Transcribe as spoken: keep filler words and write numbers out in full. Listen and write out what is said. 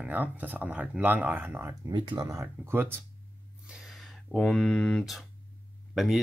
Ja? Das Anhalten lang, Anhalten mittel, Anhalten kurz. Und bei mir